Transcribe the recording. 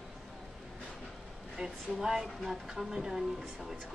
It's light, not comedonic, so it's good.